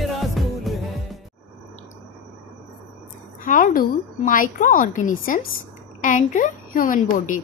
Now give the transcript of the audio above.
How do microorganisms enter human body?